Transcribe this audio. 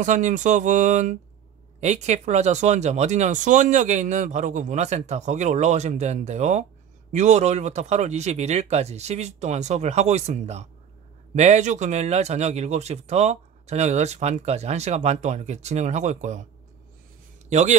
강사님 수업은 AK플라자 수원점, 어디냐면 수원역에 있는 바로 그 문화센터, 거기로 올라오시면 되는데요. 6월 5일부터 8월 21일까지 12주 동안 수업을 하고 있습니다. 매주 금요일날 저녁 7시부터 저녁 8시 반까지 1시간 반 동안 이렇게 진행을 하고 있고요. 여기.